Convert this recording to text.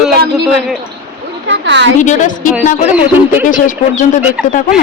ভিডিওটা স্কিপ না করে প্রথম থেকে শেষ পর্যন্ত দেখতে থাকুন।